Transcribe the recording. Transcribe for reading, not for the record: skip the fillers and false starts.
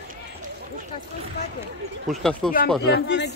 Pușca stă în spate. Pușca stă în spate, da.